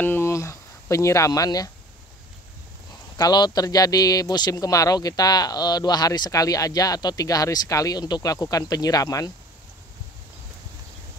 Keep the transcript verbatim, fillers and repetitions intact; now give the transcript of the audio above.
Penyiraman ya. Kalau terjadi musim kemarau kita eh, dua hari sekali aja atau tiga hari sekali untuk lakukan penyiraman.